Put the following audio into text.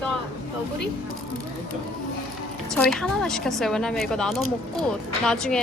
너구리? 저희 하나만 시켰어요. 왜냐면 이거 나눠 먹고 나중에.